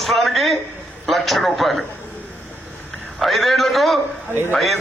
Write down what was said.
సంవత్సరానికి 1,00,000 రూపాయలు, 5 ఏళ్లకు 5.